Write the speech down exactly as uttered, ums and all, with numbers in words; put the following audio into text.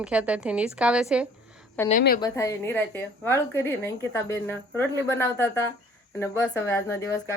ખેતરથી નિસકાવે છે અને અમે બધા નિરાતે વાળું કરીને અંકિતાબેન રોટલી બનાવતા હતા. અને બસ હવે આજનો દિવસ.